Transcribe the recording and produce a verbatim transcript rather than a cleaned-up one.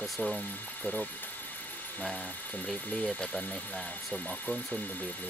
ក៏សូមគោរពបាទជម្រាបលាតែប៉ុណ្ណេះបាទសូមអរគុណសូមជម្រាបលា។